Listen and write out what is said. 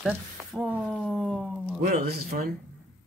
That 4. Well, this is fun.